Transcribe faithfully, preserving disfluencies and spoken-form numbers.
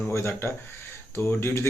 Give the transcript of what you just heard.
ওয়েদারটা। তো ডিউটিতে।